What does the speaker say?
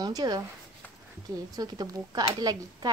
Je. Okay, so kita buka, ada lagi kad.